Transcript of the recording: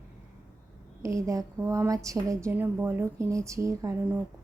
এই দেখো, আমার ছেলের জন্য বলও কিনেছি, কারণ ও।